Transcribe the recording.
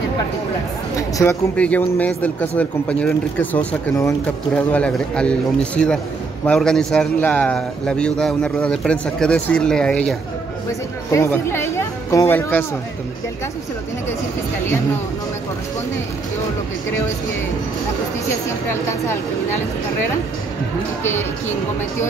Particulares. Se va a cumplir ya un mes del caso del compañero Enrique Sosa, que no han capturado al homicida. Va a organizar la viuda una rueda de prensa. ¿Qué decirle a ella? Pues, ¿cómo va? ¿Decirle a ella? ¿Cómo va el caso? Del caso se lo tiene que decir Fiscalía, no me corresponde. Yo lo que creo es que la justicia siempre alcanza al criminal en su carrera y que quien cometió